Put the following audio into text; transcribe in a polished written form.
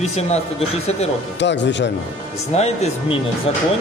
18 до 60 років. Так, звичайно. Знаєте зміни в законі?